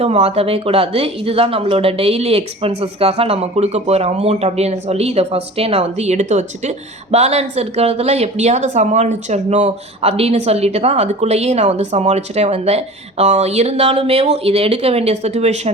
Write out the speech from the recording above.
மாற்றவே கூடாது. இதுதான் நம்மளோட டெய்லி எக்ஸ்பென்சஸ்க்காக நம்ம கொடுக்க போகிற அமௌண்ட் அப்படின்னு சொல்லி இதை ஃபஸ்ட்டே நான் வந்து எடுத்து வச்சுட்டு பேலன்ஸ் இருக்கிறதுல எப்படியாவது சமாளிச்சிடணும் அப்படின்னு சொல்லிட்டு தான் அதுக்குள்ளேயே நான் வந்து சமாளிச்சுட்டே வந்தேன். இருந்தாலுமே இதை எடுக்க வேண்டிய சுச்சுவேஷன்.